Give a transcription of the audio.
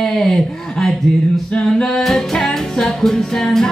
I didn't stand a chance, I couldn't stand.